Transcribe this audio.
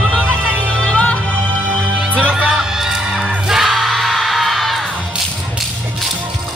物語の名は翼。